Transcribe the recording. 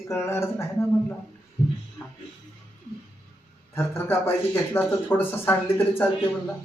कळणारच नाही ना म्हणला. थरथर कापायची घेतला तर थोडंसं सांडले तरी चालते म्हणला.